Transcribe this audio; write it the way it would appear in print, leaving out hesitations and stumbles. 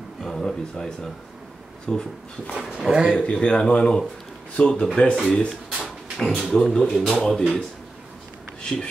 Rub his eyes. So okay, I know. So the best is don't ignore all this. Shift.